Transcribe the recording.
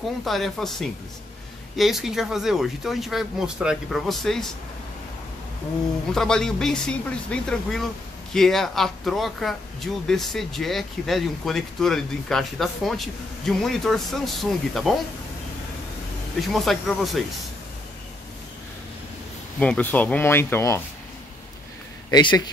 Com tarefas simples. E é isso que a gente vai fazer hoje. Então a gente vai mostrar aqui para vocês um trabalhinho bem simples, bem tranquilo, que é a troca de um DC jack, né, de um conector ali do encaixe da fonte, de um monitor Samsung, tá bom? Deixa eu mostrar aqui para vocês. Bom, pessoal, vamos lá então, ó. É esse aqui.